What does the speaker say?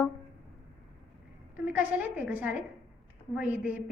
तुम्ही कशाला येते ग शाळेत? वही दे.